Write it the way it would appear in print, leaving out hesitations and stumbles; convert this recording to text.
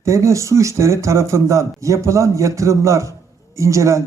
Devlet Su İşleri tarafından yapılan yatırımlar incelendi.